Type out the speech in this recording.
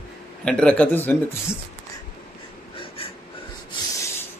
Tonti rakkatu sun.